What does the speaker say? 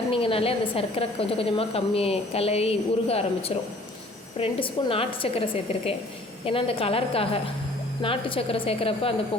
கிளறினீங்கனாலே அந்த சர்க்கரை கொஞ்சம் கொஞ்சமாக கலரி உருக ஆரம்பிச்சிடும். 2 ஸ்பூன் நாட்டு சர்க்கரை சேர்த்துருக்கேன். ஏன்னா அந்த கலருக்காக. நாட்டு சர்க்கரை சேர்க்குறப்ப அந்த.